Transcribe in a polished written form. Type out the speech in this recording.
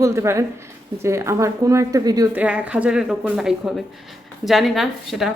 বলতে পারেন যে আমার কোনো একটা ভিডিওতে 1000-এর ওপর লাইক হবে, জানি না সেটা।